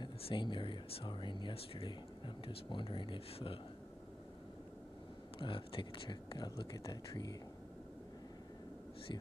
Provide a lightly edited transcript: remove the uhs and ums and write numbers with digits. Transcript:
In the same area I saw her in yesterday. I'm just wondering if I have to take a look at that tree, see.